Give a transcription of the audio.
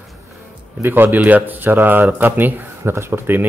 Jadi kalau dilihat secara dekat nih, dekat seperti ini.